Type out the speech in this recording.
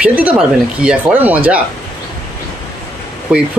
দিতে পারবে না, কি একেবারে মজা। কৈফিয়ত।